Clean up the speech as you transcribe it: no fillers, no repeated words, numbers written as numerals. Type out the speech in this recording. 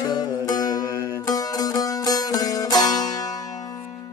Çare.